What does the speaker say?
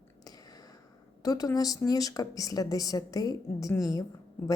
Тут у нас ніжка після 10 днів.